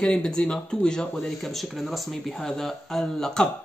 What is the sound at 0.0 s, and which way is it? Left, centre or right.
Speech, centre.